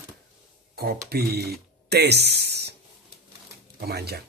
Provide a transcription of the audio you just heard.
Kopi tes pemanjang.